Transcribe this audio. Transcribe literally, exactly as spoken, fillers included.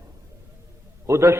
O da